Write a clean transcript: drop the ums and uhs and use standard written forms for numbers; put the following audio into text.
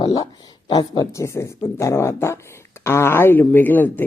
వల్ల ట్రాన్స్ఫర్ చేసేసుకున్న తర్వాత ఆ ఆయిల్ మిగిలితే.